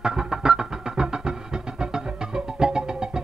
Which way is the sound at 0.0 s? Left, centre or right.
Centre.